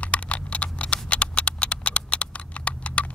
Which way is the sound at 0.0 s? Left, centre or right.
Left.